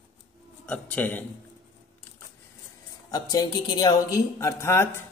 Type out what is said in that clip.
अपचयन, अपचयन की क्रिया होगी, अर्थात।